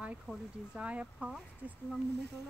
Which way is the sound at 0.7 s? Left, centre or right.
Centre.